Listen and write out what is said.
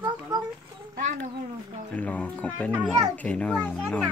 Los koom peb noj mov ua ke no, noj.